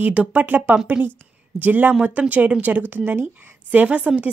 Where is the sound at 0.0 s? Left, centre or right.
Right.